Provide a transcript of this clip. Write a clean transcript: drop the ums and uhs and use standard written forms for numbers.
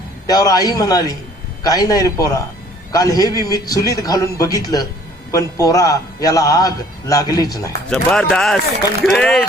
त्यावर आई म्हणाली, काही नाही रे पोरा, काल हे बी मी चुलीत घालून बघितलं, पण पोरा याला आग लागलीच नाही. जबरदस्त, ग्रेट.